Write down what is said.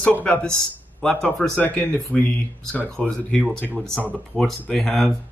Let's talk about this laptop for a second. If we just going to close it here, we'll take a look at some of the ports that they have.